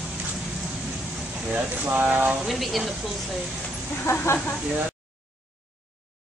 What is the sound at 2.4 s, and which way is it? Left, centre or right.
Speech, centre.